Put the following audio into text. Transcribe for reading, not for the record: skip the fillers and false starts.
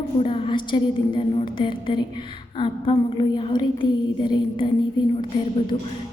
ಕೂಡ ಆಶ್ಚರ್ಯದಿಂದ ನೋಡ್ತಾ ಇರ್ತಾರೆ. ಅಪ್ಪ ಮಗಳು ಯಾವ ರೀತಿ ಇದ್ದಾರೆ ಅಂತ ನೀವೇ ನೋಡ್ತಾ ಇರ್ಬೋದು.